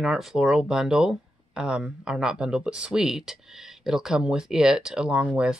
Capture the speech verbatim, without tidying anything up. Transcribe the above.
Art Floral bundle, um, or not bundle, but suite. It'll come with it along with